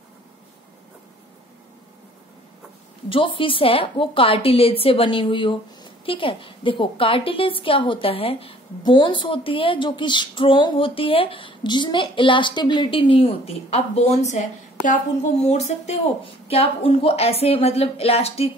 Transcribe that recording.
जो फिश है वो कार्टिलेज से बनी हुई हो, ठीक है। देखो कार्टिलेज क्या होता है, बोन्स होती है जो कि स्ट्रोंग होती है, जिसमें इलास्टिबिलिटी नहीं होती। अब बोन्स है, क्या आप उनको मोड़ सकते हो? क्या आप उनको ऐसे मतलब इलास्टिक